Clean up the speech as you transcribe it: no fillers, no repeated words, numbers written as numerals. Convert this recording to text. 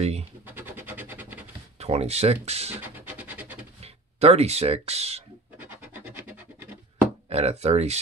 26, 36, and a 36.